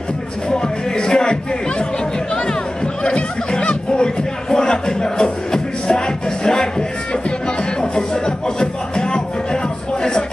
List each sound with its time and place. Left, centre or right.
0.5 s music: left
3.0 s music: left